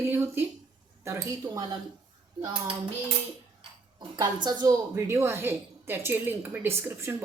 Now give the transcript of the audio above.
होती. तर ही तुम्हाला मी कालचा जो व्हिडिओ आहे त्याची लिंक मी डिस्क्रिप्शन.